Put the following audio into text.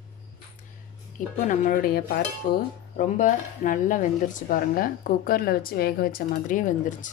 இப்போ நம்மளுடைய பருப்பு ரொம்ப நல்லா வெந்துருச்சு பாருங்கள். குக்கரில் வச்சு வேக வச்ச மாதிரியே வெந்துருச்சு.